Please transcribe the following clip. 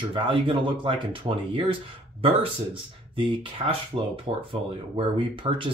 Value going to look like in 20 years versus the cash flow portfolio where we purchase